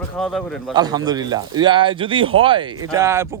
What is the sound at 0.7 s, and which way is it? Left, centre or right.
Speech, centre.